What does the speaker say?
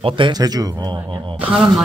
어때? 제주. 바람.